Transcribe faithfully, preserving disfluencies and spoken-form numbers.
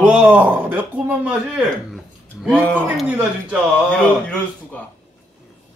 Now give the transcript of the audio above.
와, 매콤한 맛이 일품입니다 진짜. 이런 이럴 수가.